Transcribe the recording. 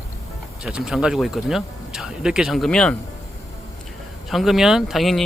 자, 지금 잠가주고 있거든요. 자, 이렇게 잠그면 당연히.